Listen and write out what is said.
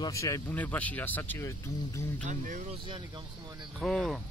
ვაფშე აი ბუნებაში რა საჭიროა დუმ დუმ დუმ. ან ნევროზიანი გამხმოვანებელი. ხო.